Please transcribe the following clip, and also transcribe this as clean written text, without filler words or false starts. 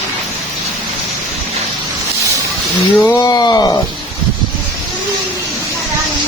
Yun.